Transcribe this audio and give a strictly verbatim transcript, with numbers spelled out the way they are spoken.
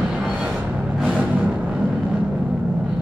(no speech)